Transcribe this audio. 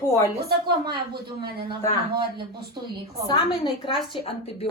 Отако має бути у мене на горлі, бо стоїть холодно. Самий найкращий антибіотик.